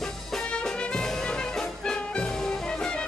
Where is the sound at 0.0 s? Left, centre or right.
Centre.